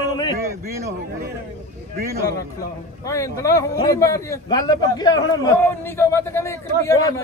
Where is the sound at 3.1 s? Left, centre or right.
Centre.